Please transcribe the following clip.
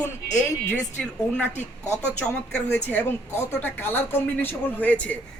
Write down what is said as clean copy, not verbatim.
এই ড্রেসটির ওড়নাটি কত চমৎকার হয়েছে এবং কতটা কালার কম্বিনেশন হয়েছে।